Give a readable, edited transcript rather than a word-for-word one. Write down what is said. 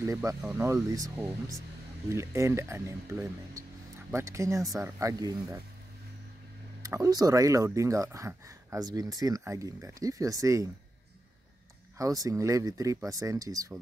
Labor on all these homes will end unemployment. But Kenyans are arguing that, also Raila Odinga has been seen arguing that if you're saying housing levy 3% is for